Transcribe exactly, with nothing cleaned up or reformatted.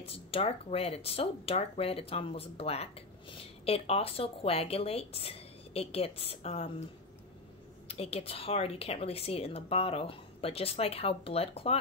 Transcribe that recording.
It's dark red. It's so dark red, it's almost black. It also coagulates. It gets, um, it gets hard. You can't really see it in the bottle, but just like how blood clot.